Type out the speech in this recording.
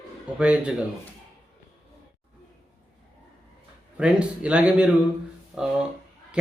ఉపయోగించగలను. ఫ్రెండ్స్, ఇలాగే మీరు.